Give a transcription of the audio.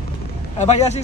ভাই আসি।